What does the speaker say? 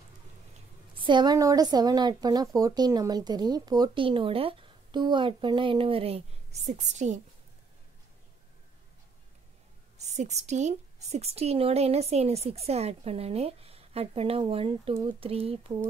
7ஓட 7 add பண்ணால் 14 நம்மளுக்கு தெரியும். 14ஓட 2 ஆட் பண்ணால் என்ன வரும்? 16. 16, 16ஓட என்ன செய்யணும்? 6 ஆட் பண்ணானு. ஆட் பண்ணால் 1 2 3 4.